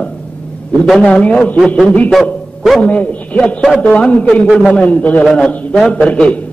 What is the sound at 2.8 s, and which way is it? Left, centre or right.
A man's voice, left.